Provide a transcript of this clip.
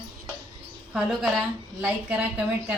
Follow करा, like करा, comment करा.